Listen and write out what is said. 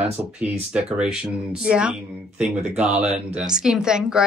Mantelpiece decoration scheme thing with the garland and scheme thing, great.